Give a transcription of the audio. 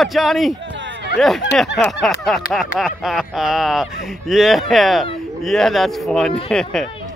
Johnny. Yeah. Yeah. Yeah, that's fun.